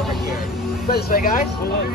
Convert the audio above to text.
Over here. Go this way, guys.